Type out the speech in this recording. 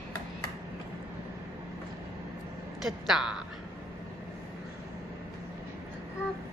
됐다.